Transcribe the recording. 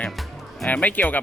ไม่เกี่ยวกับ